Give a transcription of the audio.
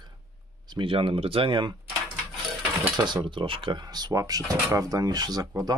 Z miedzianym rdzeniem. Procesor troszkę słabszy, co prawda, niż zakładałem.